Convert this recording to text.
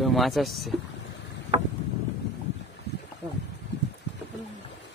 মাছ আসছে।